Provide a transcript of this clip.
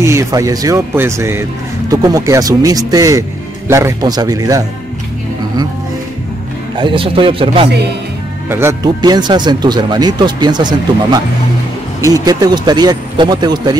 Falleció, pues tú como que asumiste la responsabilidad. Eso estoy observando. Sí. ¿Verdad? Tú piensas en tus hermanitos, piensas en tu mamá. ¿Y qué te gustaría, cómo te gustaría?